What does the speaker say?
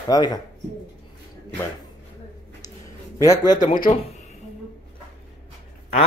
¿Verdad, mija? Bueno. Mija, cuídate mucho. Ah,